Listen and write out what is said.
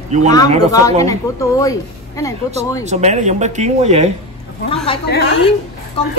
You want another Không, được rồi, cái này của tôi. Cái này của tôi. Sao bé nó giống bé kiến quá vậy? Không phải con kiến. Con.